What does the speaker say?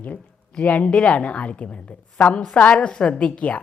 രണ്ടിലാണ് ആദിത്യം വരുന്നത്. സംസാരം ശ്രദ്ധിക്കുക.